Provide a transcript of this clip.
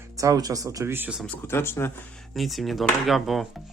Cały czas oczywiście są skuteczne, nic im nie dolega, bo